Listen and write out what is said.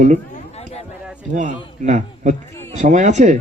বলুন। ধোঁয়া। না, সময় আছে?